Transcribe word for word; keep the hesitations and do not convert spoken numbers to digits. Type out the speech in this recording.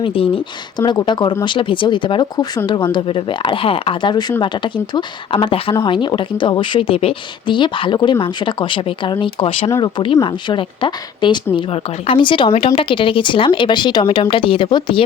আমি দিইনি। তোমরা গোটা গরম মশলা ভেজেও দিতে পারো, খুব সুন্দর গন্ধ বেরোবে। আর হ্যাঁ, আদা রসুন বাটাটা কিন্তু আমার দেখানো হয়নি, ওটা কিন্তু অবশ্যই দেবে। দিয়ে ভালো করে মাংসটা কষাবে, কারণ এই কষানোর ওপরই মাংসর একটা টেস্ট নির্ভর করে। আমি যে টমেটোটা কেটে রেখেছিলাম, এবার সেই টমেটোটা দিয়ে দেবো। দিয়ে।